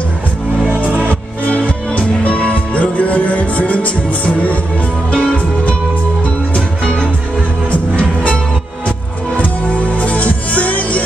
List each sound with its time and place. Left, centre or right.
0.8 s music: right
1.4 s music: left
6.8 s music: centre
7.7 s music: left
9.4 s music: left